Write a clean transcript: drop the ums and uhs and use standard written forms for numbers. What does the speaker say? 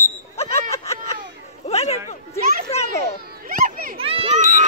Uważaj, gdzieś w prawo. Lewy!